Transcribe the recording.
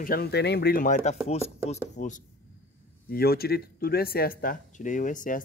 Já não tem nem brilho mais, tá fosco, fosco, fosco. E eu tirei tudo o excesso, tá? Tirei o excesso.